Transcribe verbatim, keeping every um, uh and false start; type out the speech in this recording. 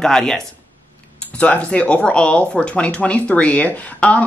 God, yes. So I have to say overall for twenty twenty-three, um,